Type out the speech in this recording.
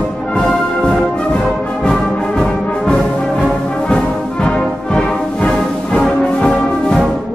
(no speech)